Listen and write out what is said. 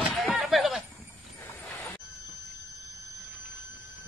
Lapeh, lapeh.